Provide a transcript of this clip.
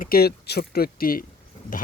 ছোট্ট একটি।